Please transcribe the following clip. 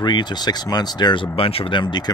3 to 6 months, there's a bunch of them